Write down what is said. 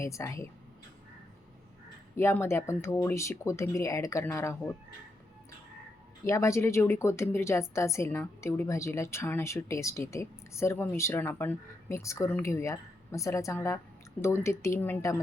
घ्यायचा आहे. यामध्ये आपण थोडीशी कोथिंबीर ॲड करणार आहोत. या भाजीला जेवढी कोथिंबीर जास्त असेल ना, तेवढी भाजीला छान अशी टेस्ट येते. सर्व मिश्रण आपण मिक्स करून घेऊयात. मसाला चांगला 2 ते 3 मिनटामध्ये.